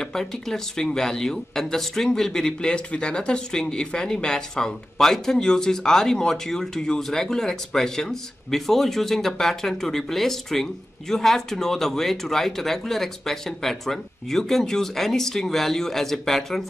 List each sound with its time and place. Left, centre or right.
0.0 s speech: centre